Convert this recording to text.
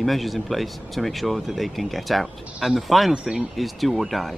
Measures in place to make sure that they can get out. And the final thing is do or die.